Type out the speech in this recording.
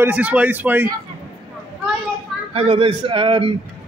This way, this way. Hang on, there's.